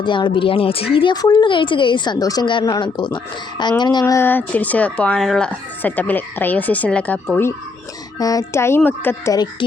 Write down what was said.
ഞങ്ങൾ ബിരിയാണി കഴിച്ചു. ഇത് ഞാൻ ഫുള്ള് കഴിച്ച് കഴിച്ച് സന്തോഷം കാരണമാണെന്ന് തോന്നുന്നു. അങ്ങനെ ഞങ്ങൾ തിരിച്ച് പോകാനുള്ള സെറ്റപ്പിൽ റെയിൽവേ സ്റ്റേഷനിലൊക്കെ പോയി ടൈമൊക്കെ തിരക്കി.